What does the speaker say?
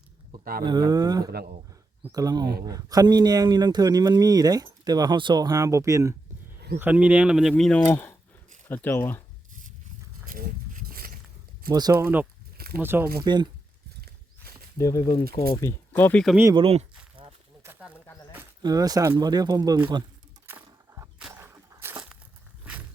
พวกตามันกำลังออก มันกำลังออก คันมีแหนงนี่ลางเทื่อนี่มันมีเด้ แต่ว่าเฮาเซาะหาบ่เป็น คันมีแหนงแล้วมันอยากมีหน่อ เขาเจ้าว่า บ่เซาะดอก บ่เซาะบ่เป็น เดี๋ยวไปเบิ่งกอพี้ กอพี้ก็มีบ่ลุง ครับ มันก็สั้นเหมือนกันนั่นแหละ เออ สั้นบ่ เดี๋ยวผมเบิ่งก่อน